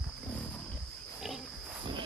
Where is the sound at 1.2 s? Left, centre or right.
Centre.